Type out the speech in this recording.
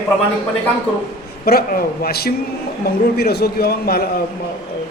प्रामाणिकपणे काम करू. बरं, वाशिम मंगरुळपीर असो किंवा मग.